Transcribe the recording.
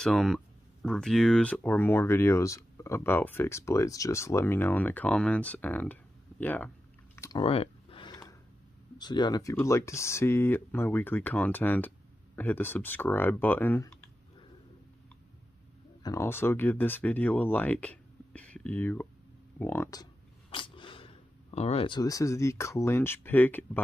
Some reviews or more videos about fixed blades, just let me know in the comments. And yeah, all right. So yeah, and if you would like to see my weekly content, hit the subscribe button and also give this video a like if you want. All right, so this is the Clinch Pick by